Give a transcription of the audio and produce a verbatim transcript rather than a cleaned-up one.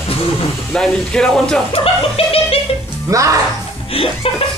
Nein, ich geh da runter. Nein!